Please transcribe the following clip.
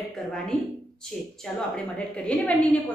કરવાની છે. ચાલો આપણે મદદ કરીએ ને બંનીને.